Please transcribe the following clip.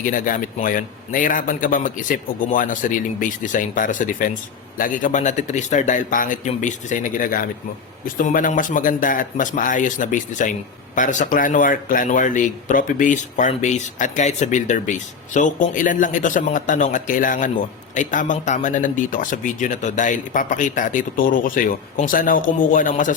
Ginagamit mo ngayon? Nahirapan ka ba mag-isip o gumawa ng sariling base design para sa defense? Lagi ka ba nati 3 star dahil pangit yung base design na ginagamit mo? Gusto mo ba ng mas maganda at mas maayos na base design para sa Clan War, Clan War League, Trophy Base, Farm Base, at kahit sa Builder Base? So kung ilan lang ito sa mga tanong at kailangan mo, ay tamang-tama na nandito ka sa video na to dahil ipapakita at ituturo ko sa iyo kung saan ako kumukuha ng.